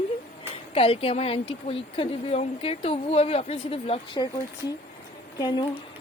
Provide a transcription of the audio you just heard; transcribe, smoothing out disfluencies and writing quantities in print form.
কালকে আমার আন্টি পরীক্ষা দেবে অঙ্কের, তবুও আমি আপনার সাথে ব্লগ শেয়ার করছি। কেন?